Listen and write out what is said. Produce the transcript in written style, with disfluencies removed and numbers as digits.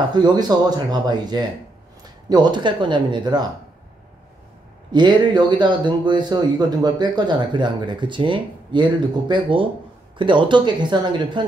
그리고 여기서 잘 봐봐, 이제. 근데 어떻게 할 거냐면, 얘들아. 얘를 여기다가 넣은 거에서 이거 넣은 걸 뺄 거잖아. 그래, 안 그래? 그치? 얘를 넣고 빼고. 근데 어떻게 계산하는 게 좀